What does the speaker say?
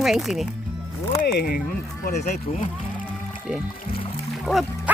ไว้จังซี่นี่ โอ้ย มันบ่ได้ใส่ถุง โอ้ย